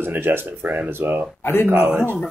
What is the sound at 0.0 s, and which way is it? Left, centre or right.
Speech, right.